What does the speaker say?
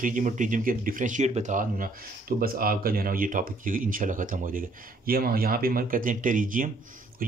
और टेरिजियम के डिफ्रेंशिएट बता दूँ ना तो बस आपका जो है ना ये टॉपिक इंशाल्लाह ख़त्म हो जाएगा। ये हम यहाँ पे हम कहते हैं टेरिजियम और।